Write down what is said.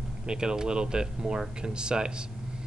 Make it a little bit more concise.